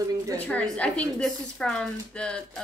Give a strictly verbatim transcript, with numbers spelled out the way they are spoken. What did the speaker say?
Living Dead. Returns. I think this is from the.